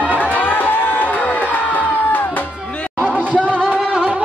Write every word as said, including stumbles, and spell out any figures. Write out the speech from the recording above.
बादशाह।